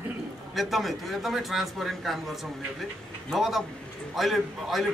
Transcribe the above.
एकदमै त्यो एकदमै ट्रान्सपरेन्ट काम गर्छ उनीहरूले। नभए त अहिले।